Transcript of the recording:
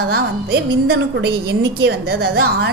தான் வந்து விந்தணுக்களுடைய எண்ணிக்கை வந்து, அதாவது ஆண்.